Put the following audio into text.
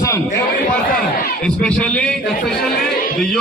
Every person, especially the.